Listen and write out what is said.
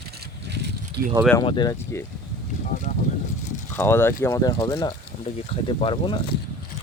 কি হবে আমাদের আজকে? খাওয়া দাওয়া কি আমাদের হবে না? আমরা কি খেতে পারবো না?